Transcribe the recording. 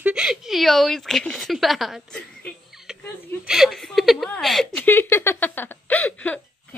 She always gets mad. Because you talk so much.